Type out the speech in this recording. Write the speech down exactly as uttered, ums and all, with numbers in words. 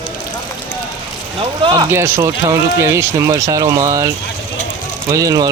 અગિયારસો અઠ્ઠાવન રૂપિયા વીસ નંબર સારો માલ, વજનવાળો.